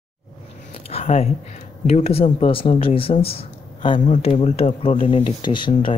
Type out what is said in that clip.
Hi, due to some personal reasons, I am not able to upload any dictation right.